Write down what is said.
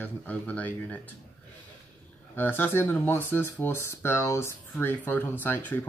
As an overlay unit. So that's the end of the monsters. 4 spells, 3 Photon Sanctuary.